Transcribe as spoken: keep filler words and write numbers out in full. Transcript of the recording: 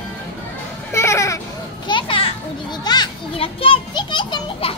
그래서 우리가 이렇게 찍고 있습니다.